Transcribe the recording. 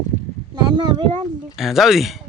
नाही, नवीन आणली. हा, जाऊ दे.